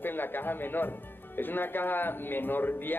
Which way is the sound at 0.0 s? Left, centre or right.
Left.